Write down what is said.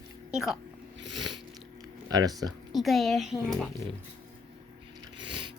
이거. 알았어. 이거 해야 돼. 응.